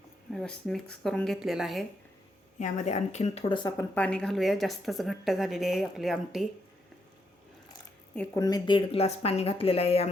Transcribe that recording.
व्यवस्थित मिक्स करून घेतलेलं आहे. यामध्ये आणखीन थोडंसं आपण पाणी घालूया, जास्तच घट्ट झालेली आहे आपली आमटी. एकूण मी 1.5 ग्लास पाणी घातलेलं आहे. या.